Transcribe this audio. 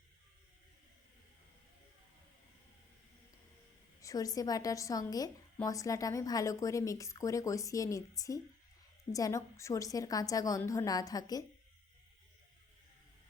সর্ষে বাটার সঙ্গে মশলাটা আমি ভালো করে মিক্স করে কষিয়ে নিচ্ছি, যেন সর্ষের কাঁচা গন্ধ না থাকে।